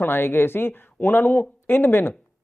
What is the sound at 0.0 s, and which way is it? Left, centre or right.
Speech, left.